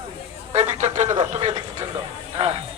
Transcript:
এদিকটা টেনে দাও, তুমি এদিকটা টেনে দাও। হ্যাঁ।